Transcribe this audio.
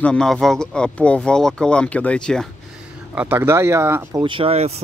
По Волоколамке дойти. А тогда я, получается,